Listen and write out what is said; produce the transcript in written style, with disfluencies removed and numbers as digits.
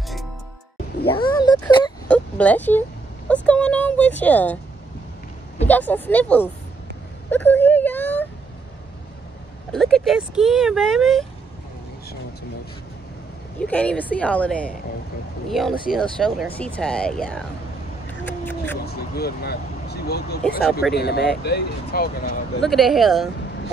Y'all look who, oh, bless you. What's going on with you? You got some sniffles. Look who here, y'all. Look at that skin, baby. You showing too much. You can't even see all of that. Oh, okay, cool. You only see her shoulder. She tired, y'all. She gonna sleep good tonight. She woke up. It's so pretty in the back. Day and talking all day. Look at that hair.